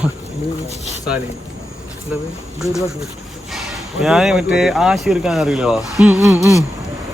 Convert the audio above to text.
ഞാൻ മറ്റേ ആശീർക്കാൻ അറിയില്ലടാ.